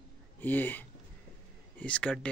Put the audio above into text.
ये इसका।